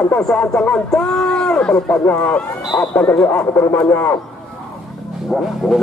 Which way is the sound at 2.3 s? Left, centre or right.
Left.